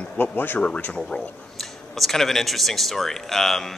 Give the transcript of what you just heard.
What was your original role? Well, it's kind of an interesting story.